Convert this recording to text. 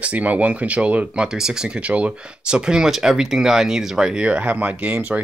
My one controller, my 360 controller. So pretty much everything that I need is right here. I have my games right